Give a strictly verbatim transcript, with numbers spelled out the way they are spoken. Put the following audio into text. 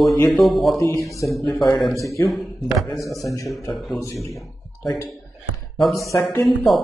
ये तो बहुत ही simplified M C Q, that is essential fructosuria, right? Now the second topic.